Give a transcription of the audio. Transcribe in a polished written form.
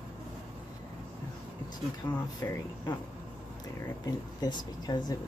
It didn't come off very, oh, there, I bent this because it